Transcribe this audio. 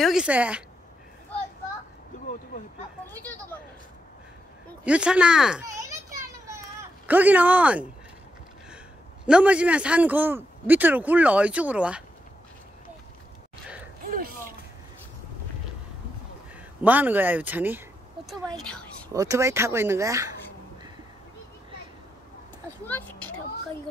여기서 해. 이거. 뜨거워, 뜨거워. 아, 거미줄도 막. 유찬아, 이렇게 하는 거야. 거기는 넘어지면 산 그 밑으로 굴러. 이쪽으로 와. 뭐 하는 거야, 유찬이? 오토바이 타고 있어. 오토바이 타고 있는 거야? 아, 소라시키 타볼까 이거?